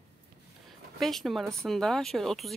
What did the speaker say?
5 numarasında şöyle 32.